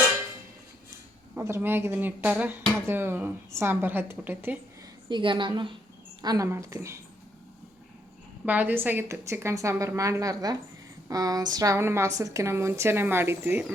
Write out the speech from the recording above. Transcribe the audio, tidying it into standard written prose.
ಅದ್ರ ಮ್ಯಾಗ ಇದನ್ನ ಇಟ್ಟಾರ, ಅದು ಸಾಂಬಾರು ಹತ್ತಿಬಿಟ್ಟೈತಿ. ಈಗ ನಾನು ಅನ್ನ ಮಾಡ್ತೀನಿ. ಭಾಳ ದಿವಸ ಆಗಿತ್ತು ಚಿಕನ್ ಸಾಂಬಾರು ಮಾಡಲಾರ್ದ. ಶ್ರಾವಣ ಮಾಸದಕ್ಕಿಂತ ಮುಂಚೆನೇ ಮಾಡಿದ್ವಿ.